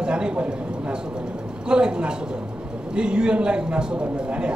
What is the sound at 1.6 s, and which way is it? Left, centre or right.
A woman's voice, right.